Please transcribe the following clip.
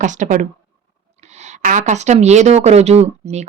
కష్టపడు. ఆ కష్టం ఏదో ఒక రోజు నీకు.